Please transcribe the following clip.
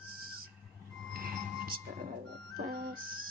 Jangan lepas.